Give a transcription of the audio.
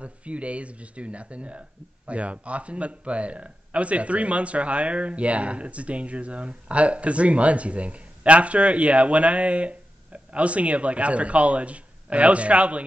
A few days of just doing nothing. Yeah. Like often, but yeah. I would say 3 months or higher. Yeah. It's a danger zone. 3 months, you think? After, yeah, when I was thinking of like after college, like I was traveling.